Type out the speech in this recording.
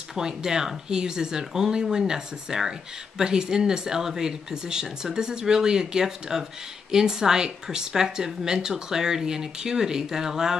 Point down. He uses it only when necessary, but he's in this elevated position. So this is really a gift of insight, perspective, mental clarity, and acuity that allows